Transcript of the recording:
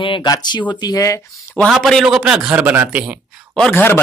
गाछी होती है, वहां पर ये लोग अपना घर बनाते हैं और घर।